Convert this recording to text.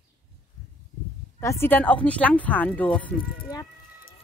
Dass sie dann auch nicht langfahren dürfen. Ja.